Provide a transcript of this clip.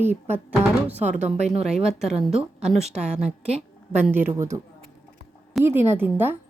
26, 1950ರಂದು ಅನುಷ್ಠಾನಕ್ಕೆ ಬಂದಿರುವುದು. ಈ ದಿನದಿಂದ.